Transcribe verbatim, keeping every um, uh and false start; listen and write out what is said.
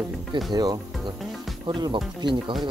꽤 돼요. 그래서 허리를 막 굽히니까 허리가.